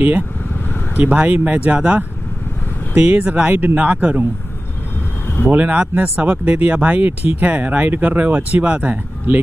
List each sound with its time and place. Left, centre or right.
0.9 s speech: right
5.5 s speech: right